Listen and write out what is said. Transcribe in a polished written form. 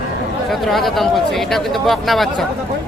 17,000 দাম বলছে। এটা কিন্তু বকনা বাচ্চা।